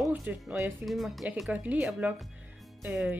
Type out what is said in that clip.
Når jeg filmer. Jeg kan godt lide at vlogge.